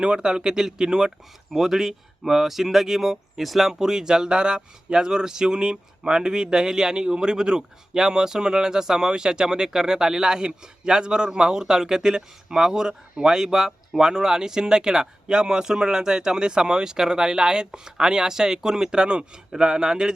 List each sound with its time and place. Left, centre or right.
0.0 s a man's voice: right
1.5 s speech: centre
3.7 s speech: centre
11.3 s speech: right
13.2 s speech: centre
18.9 s a man's voice: right
19.5 s speech: right